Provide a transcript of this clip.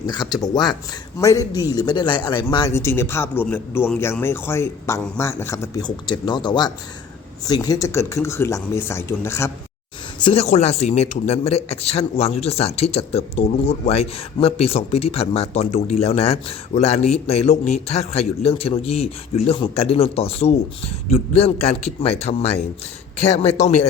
นะครับจะบอกว่าไม่ได้ดีหรือไม่ได้ร้ายอะไรมากจริงๆในภาพรวมเนี่ยดวงยังไม่ค่อยปังมากนะครับในปี 67 เนาะแต่ว่า สิ่งที่จะเกิดขึ้นก็คือหลังเมษายนนะครับ ซึ่งถ้าคนราศีเมถุนนั้นไม่ได้ action วางยุทธศาสตร์ที่จะเติบโตรุ่งโรจน์ไว้เมื่อปี 2 ปีที่ผ่านมาตอนดวงดีแล้วนะ เวลานี้ในโลกนี้ถ้าใครหยุดเรื่องเทคโนโลยี หยุดเรื่องของการดิ้นรนต่อสู้ หยุดเรื่องการคิดใหม่ทำใหม่ แค่ไม่ต้องมีอะไร